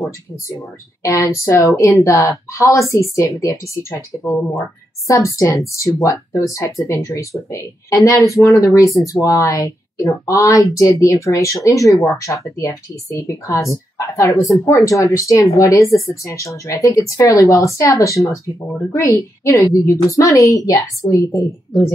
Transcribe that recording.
Or to consumers. And so in the policy statement, the FTC tried to give a little more substance to what those types of injuries would be. And that is one of the reasons why, I did the informational injury workshop at the FTC, because I thought it was important to understand what is a substantial injury. I think it's fairly well established, and most people would agree, you lose money. Yes, we think losing